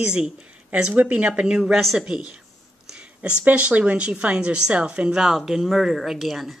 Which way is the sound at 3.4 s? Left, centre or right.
Right.